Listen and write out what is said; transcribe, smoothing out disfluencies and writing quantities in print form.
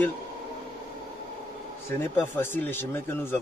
Ce n'est pas facile le chemin que nous avons.